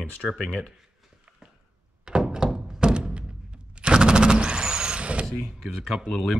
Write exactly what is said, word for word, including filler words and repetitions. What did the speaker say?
And stripping it. See, gives a couple little